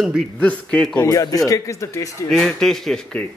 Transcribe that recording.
Beat this cake over here. Yeah, this cake is the tastiest. The tastiest cake.